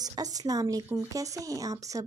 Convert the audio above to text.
अस्सलाम वालेकुम, कैसे हैं आप सब?